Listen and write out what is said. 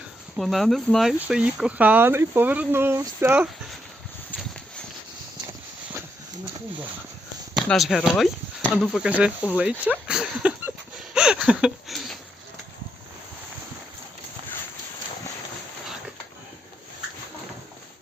Вона не знає, що її коханий повернувся. Наш герой. А ну покажи обличчя. Так.